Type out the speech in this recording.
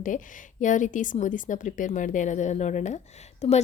ಯಾವ ರೀತಿ ಸ್ಮೂದೀಸ್ನ ಪ್ರಿಪೇರ್ ಮಾಡಿದೆ ಅನ್ನೋದನ್ನು ನೋಡೋಣ. ತುಂಬ.